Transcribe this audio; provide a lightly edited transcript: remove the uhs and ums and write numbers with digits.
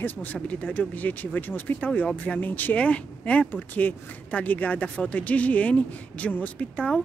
Responsabilidade objetiva de um hospital, e obviamente é, né, porque está ligada à falta de higiene de um hospital.